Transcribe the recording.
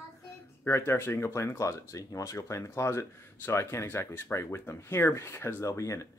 Be right there so you can go play in the closet. See, he wants to go play in the closet, so I can't exactly spray with them here because they'll be in it.